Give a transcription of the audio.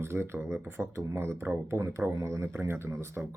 Злито, але по факту мали право, повне право мали не прийняти на доставку.